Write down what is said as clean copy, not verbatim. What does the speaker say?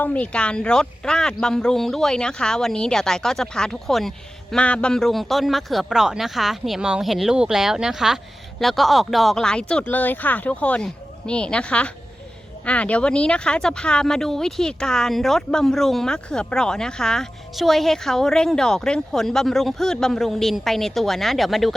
ต้องมีการรดราดบำรุงด้วยนะคะ วันนี้เดี๋ยวแต่ก็จะพาทุกคนมาบำรุงต้นมะเขือเปราะนะคะ เนี่ยมองเห็นลูกแล้วนะคะ แล้วก็ออกดอกหลายจุดเลยค่ะทุกคนนี่นะคะ เดี๋ยววันนี้นะคะจะพามาดูวิธีการรดบำรุงมะเขือเปราะนะคะ ช่วยให้เขาเร่งดอกเร่งผลบำรุงพืชบำรุงดินไปในตัวนะ เดี๋ยวมาดู